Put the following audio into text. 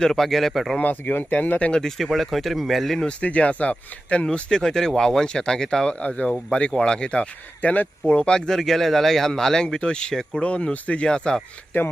धरपाक गेले पेट्रोल मास घेवन तेन्ना तांकां दिश्टी पडलें खंय तरी मेल्लें नुस्तें जें आसा तें नुस्तें खंय तरी व्हांवन शेतांक येता, बारीक व्हाळांक येता. तेन्ना पळोवपाक जर गेले जाल्यार ह्या नाल्यांक भितर शेंकडो नुस्तें जें आसा तें.